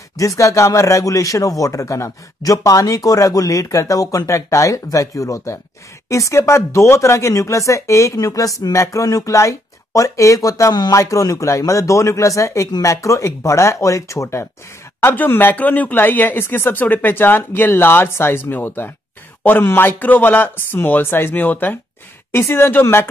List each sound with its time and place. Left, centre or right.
0.4 s a man's voice: left